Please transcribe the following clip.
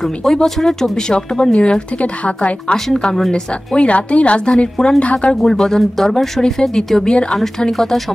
রুমি। ওই বছরের 24শে October new York থেকে ঢাকায় আসেন কামরুন্নেসা। ওই রাতেই রাজধানীর পুরান ঢাকার গুলবদন দরবার শরীফে দ্বিতীয় বিয়ের আনুষ্ঠানিকতা।